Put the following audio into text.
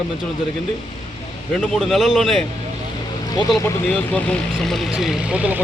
ప్రారంభించడం జరిగింది. 2-3 నెలల్లోనే పూతలపట్టు నియోజకవర్గం సంబంధించి పూతలపట్టు.